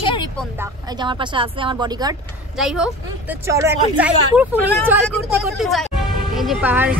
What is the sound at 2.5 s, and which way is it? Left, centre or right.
Speech, centre.